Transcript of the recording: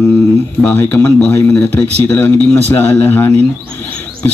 Bahay ka man, bahay man nila Trixie, talagang hindi mo na sila alalahanin. Kung